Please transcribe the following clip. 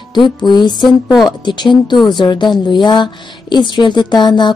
Tuipui Sen pawh tithentu Jordan luia Israel te tana.